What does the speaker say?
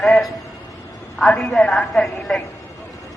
அதிக நாட்கள் இல்லை.